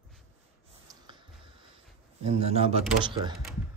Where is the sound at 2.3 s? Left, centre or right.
Right.